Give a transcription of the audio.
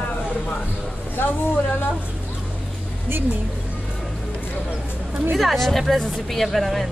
Lavoralo. Dimmi. Mi dai, cinepresa si piglia veramente.